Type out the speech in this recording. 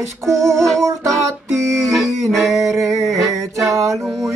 Scurta tinerețea lui.